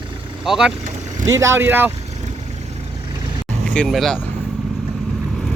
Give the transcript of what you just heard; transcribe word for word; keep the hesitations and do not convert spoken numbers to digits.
ออกกัน ดีดาวดีดาว ขึ้นไปแล้ว